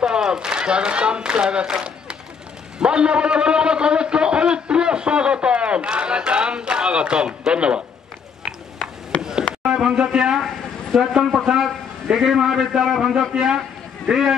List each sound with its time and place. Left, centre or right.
0.0 s a man's voice: centre
9.1 s a sound: left
9.7 s a man's voice: centre